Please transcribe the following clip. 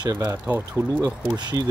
و تا طلوع خورشید.